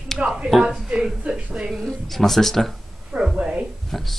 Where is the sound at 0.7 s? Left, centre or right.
Centre.